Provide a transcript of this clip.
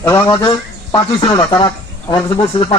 এবং আমাদের পার্টি ছিল না, তারা আমার কাছে বলছে যে।